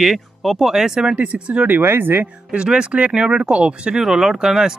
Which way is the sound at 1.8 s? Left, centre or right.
Right.